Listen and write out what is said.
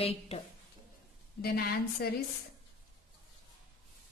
8. Then answer is.